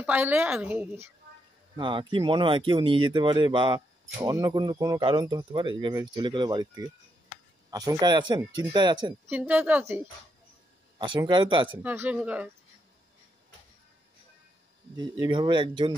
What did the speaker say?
পাইলে আর কি। না, কি মনে হয় কেউ নিয়ে যেতে পারে বা অন্য কোনো কোনো কারণ তো হতে পারে, এইভাবে চলে গেল বাড়ির থেকে। আশঙ্কায় আছেন, চিন্তায় আছেন? চিন্তা তো আছি। আশঙ্কায় তো আছেন। আশঙ্কা। যে এইভাবে একজন।